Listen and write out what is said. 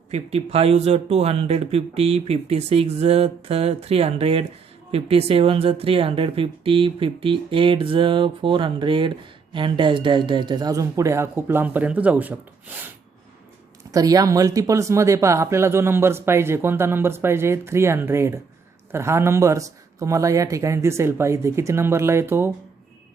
55 250, 56 300, 57 350, 58 400 and dash dash dash dash. अजून पुढे हा खूप लांबपर्यंत जाऊ शकतो. तर या मल्टिपल्समध्ये पहा, आपल्याला जो नंबर्स पाहिजे, कोणता नंबर्स पाहिजे? 300. तर हा नंबर्स तुम्हाला या ठिकाणी दिसेल. पहा, इथे किती नंबरला येतो?